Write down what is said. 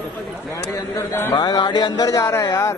गाड़ी अंदर जा रहा है यार।